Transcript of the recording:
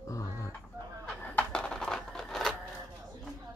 Oh, look.